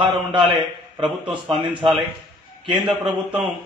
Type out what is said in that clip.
ఉండాలి, ప్రభుత్వం స్పందించాలి. కేంద్ర ప్రభుత్వం.